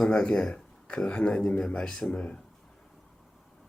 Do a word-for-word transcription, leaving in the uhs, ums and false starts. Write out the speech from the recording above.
그 하나님의 말씀을.